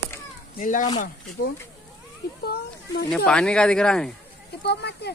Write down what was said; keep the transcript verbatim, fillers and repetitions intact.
నీళ్ళు తాగమ్మా. ఇప్పుడు इन्हें पानी का दिख रहा है।